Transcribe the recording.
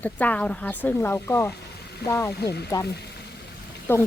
ธเจ้านะคะ ซึ่งเราก็ได้เห็นกัน ตรง